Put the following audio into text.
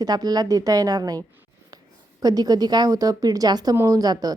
आपल्याला देता येणार नाही. कधी कधी काय होतं, पीठ जास्त मळून जातं.